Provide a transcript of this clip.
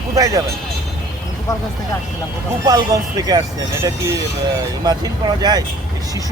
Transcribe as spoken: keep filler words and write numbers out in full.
কোথায় যাবেন? গোপালগঞ্জ থেকে আসছিলাম। গোপালগঞ্জ থেকে আসছেন। এটা কি ইমাজিন করা যায়? এই শিশু।